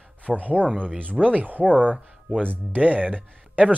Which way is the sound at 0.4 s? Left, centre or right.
Right.